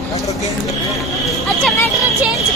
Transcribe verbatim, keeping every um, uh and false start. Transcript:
अच्छा, metro change.